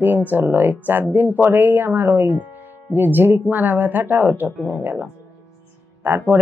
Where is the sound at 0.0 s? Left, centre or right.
Right.